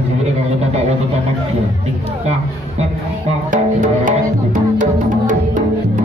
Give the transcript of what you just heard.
Ingkang lumapak wonten pamagyaning papan.